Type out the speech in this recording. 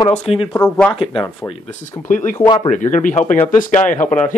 else can even put a rocket down for you. This is completely cooperative. You're going to be helping out this guy and helping out